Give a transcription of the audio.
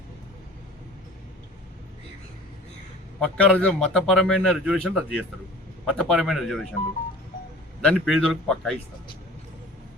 పక్కా మతపరమైన రిజర్వేషన్ రద్దు చేస్తారు. మతపరమైన రిజర్వేషన్లు దాన్ని పేదలకు పక్కా ఇస్తారు.